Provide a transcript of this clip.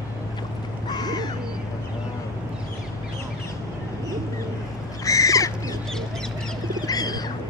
(no speech)